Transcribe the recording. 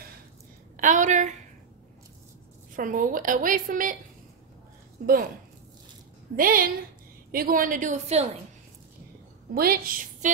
Outer, from away from it, boom. Then you're going to do a filling. Which